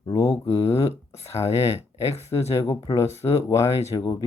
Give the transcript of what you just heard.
로그 4에 x제곱 플러스 y제곱이.